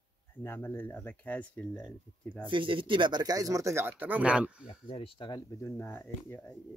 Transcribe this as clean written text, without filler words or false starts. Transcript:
نعمل الركائز في التباب. في التباب ركائز مرتفعة، تمام؟ نعم. يقدر يشتغل بدون ما.